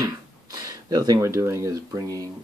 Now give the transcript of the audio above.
The other thing we're doing is bringing